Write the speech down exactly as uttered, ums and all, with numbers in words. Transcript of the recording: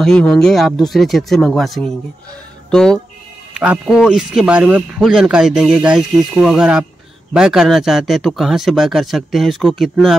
नहीं होंगे, आप दूसरे क्षेत्र से मंगवा सकेंगे। तो आपको इसके बारे में फुल जानकारी देंगे गाइस कि इसको अगर आप बाय करना चाहते हैं तो कहाँ से बाय कर सकते हैं, इसको कितना।